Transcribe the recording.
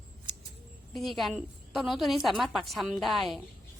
วิธีการต้นโน้นตัวนี้สามารถปักชำได้